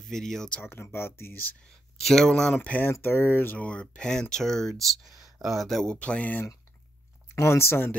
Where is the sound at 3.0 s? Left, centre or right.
Left.